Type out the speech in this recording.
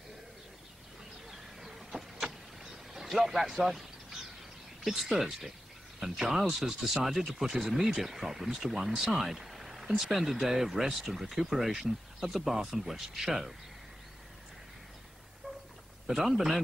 Lock that side. It's Thursday, and Giles has decided to put his immediate problems to one side and spend a day of rest and recuperation at the Bath and West Show. But unbeknown